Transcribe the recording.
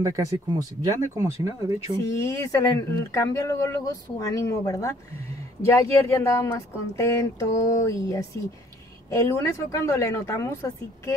Anda casi como si, ya anda como si nada, de hecho. Sí, se le cambia luego, luego su ánimo, ¿verdad? Ya ayer ya andaba más contento y así. El lunes fue cuando le notamos así que